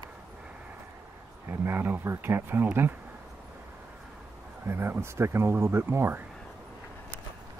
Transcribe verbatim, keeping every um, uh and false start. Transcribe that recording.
Heading out over Camp Pendleton. And that one's sticking a little bit more.